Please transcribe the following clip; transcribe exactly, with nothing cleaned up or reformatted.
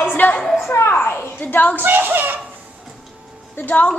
No. I will cry. The dog's. The dog.